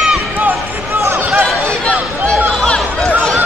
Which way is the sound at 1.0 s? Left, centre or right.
Right.